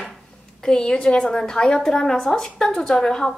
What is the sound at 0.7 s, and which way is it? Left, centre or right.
A woman's voice, centre.